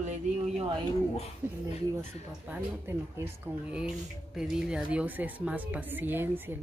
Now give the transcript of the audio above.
Le digo yo a él, le digo a su papá, no te enojes con él, pedirle a Dios es más paciencia.